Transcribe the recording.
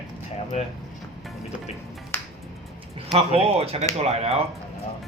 แถมเลยมันมีตุกติก โอ้โหฉันได้ตัวไหลแล้ว เอาแล้ว